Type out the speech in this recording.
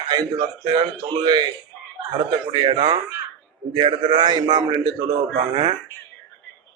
5 வக்துகள் தொழுகை நடத்தக்கூடிய இடம். இந்த இடத்துல தான் இமாம் நின்று தொழு வைப்பாங்க.